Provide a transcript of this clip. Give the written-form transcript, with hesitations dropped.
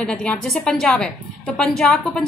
नदियां। जैसे पंजाब है तो पंजाब को